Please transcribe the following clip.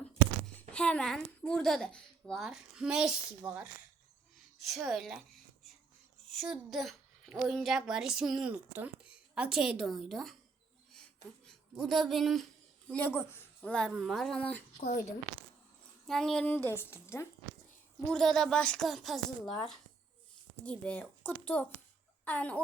Hemen burada da var. Messi var. Şöyle. Şu da oyuncak var. İsmini unuttum. Akedo'ydu. Bu da benim Legolarım var ama koydum. Yani yerini değiştirdim. Burada da başka puzzle'lar gibi kutu yani.